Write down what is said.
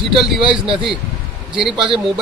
Digital device નથી, જેની પાસે મોબાઈલ.